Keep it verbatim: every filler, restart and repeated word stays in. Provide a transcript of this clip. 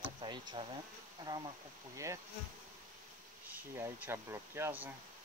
Iată, aici avem rama cu puiet și aici blochează.